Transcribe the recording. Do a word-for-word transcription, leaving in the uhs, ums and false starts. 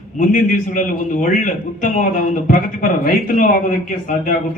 ಮುಂದಿನ ದಿವಸಗಳಲ್ಲಿ ಒಂದು ಒಳ್ಳೆ ಉತ್ತಮವಾದ ಒಂದು ಪ್ರಗತಿಪರ ರೈತನೂ ಆಗೋದಕ್ಕೆ ಸಾಧ್ಯ ಆಗುತ್ತೆ.